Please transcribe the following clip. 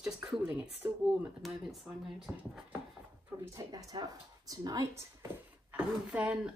Just cooling, it's still warm at the moment, so I'm going to probably take that out tonight. And then